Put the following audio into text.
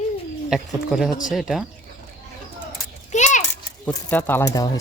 1 foot করে হচ্ছে এটা প্রতিটা তালায় দেওয়া হয়েছে।